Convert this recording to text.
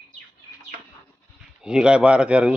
ही गाय 12-13 दिवस.